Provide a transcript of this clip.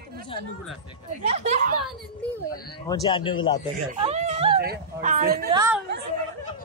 मुझे अनु बुलाते हैं। मुझे अनु बुलाते हैं। मुझे। आराम से।